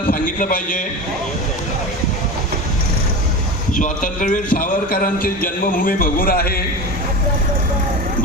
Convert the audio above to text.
सांगितलं पाहिजे, स्वातंत्र्यवीर सावरकरांची जन्मभूमी भगूर आहे.